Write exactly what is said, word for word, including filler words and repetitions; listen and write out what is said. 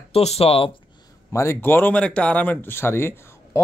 এত সফট, মানে গরমের একটা আরামের শাড়ি।